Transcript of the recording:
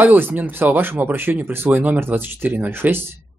Мне написал: вашему обращению присвоен номер 2406.